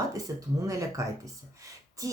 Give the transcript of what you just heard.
Тому не лякайтеся. Ті,